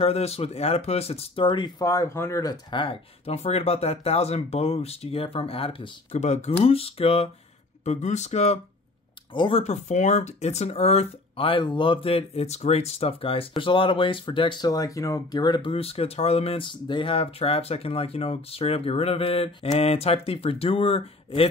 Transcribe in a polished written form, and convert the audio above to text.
This with Adipus, it's 3,500 attack. Don't forget about that 1,000 boost you get from Adipus. Bagooska overperformed. It's an Earth. I loved it. It's great stuff, guys. There's a lot of ways for decks to, like, you know, get rid of Bagooska, Tearlaments. They have traps that can, like, you know, straight up get rid of it. And Type Thief for Doer.